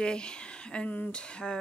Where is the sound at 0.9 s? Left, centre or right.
Left.